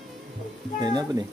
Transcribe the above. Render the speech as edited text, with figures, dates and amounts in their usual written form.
Nah, ini apa nih?